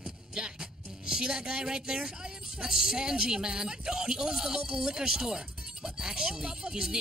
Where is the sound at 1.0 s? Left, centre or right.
Right.